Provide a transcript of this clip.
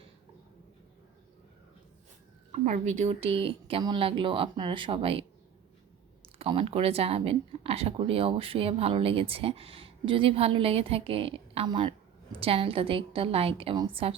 আমার ভিডিওটি কেমন লাগলো আপনারা সবাই কমেন্ট করে জানাবেন। আশা করি অবশ্যই ভালো লেগেছে। যদি ভালো লেগে থাকে আমার চ্যানেলটাতে একটা লাইক এবং।